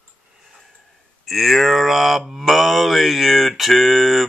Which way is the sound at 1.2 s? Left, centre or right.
Centre.